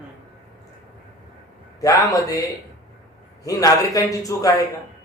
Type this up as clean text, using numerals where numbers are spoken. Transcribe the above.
त्यामध्ये ही नागरिकांची चूक आहे का?